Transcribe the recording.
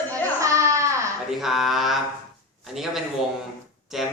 สวัสดีค่ะ สวัสดีครับ อันนี้ก็เป็นวงแจม